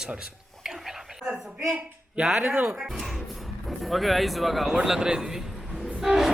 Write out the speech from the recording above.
ಸಾರಿ ಸಾರಿ, okay, ಆಮೇಲೆ ಆಮೇಲೆ. ಯಾರಿದು? ಓಕೆ ಗೈಸ್, ಇವಾಗ ಹೋಟ್ಲ್ ಹತ್ರ ಇದ್ದೀವಿ.